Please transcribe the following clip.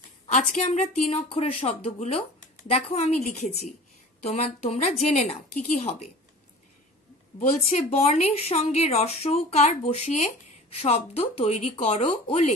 আজকে আমরা তিন অক্ষরের শব্দগুলো দেখো আমি লিখেছি, তোমরা জেনে নাও কি কি হবে। বলছে বর্ণের সঙ্গে হ্রস্বউকার বসিয়ে শব্দ তৈরি করো ও।